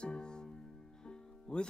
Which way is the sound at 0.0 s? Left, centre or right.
Left.